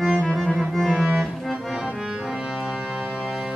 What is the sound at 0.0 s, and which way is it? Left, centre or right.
Music, centre.